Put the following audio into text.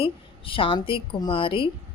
Shanti Kumari.